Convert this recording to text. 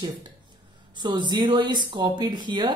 Shift. So 0 is copied here.